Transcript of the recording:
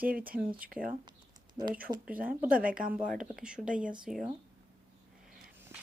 C vitamini çıkıyor. Böyle çok güzel. Bu da vegan bu arada. Bakın şurada yazıyor.